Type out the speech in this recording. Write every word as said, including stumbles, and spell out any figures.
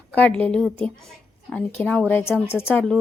काढलेली होती. आणखीन आवरायचं आमचं चालू.